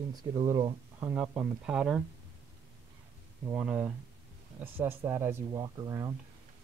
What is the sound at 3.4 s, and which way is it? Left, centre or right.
Speech, centre.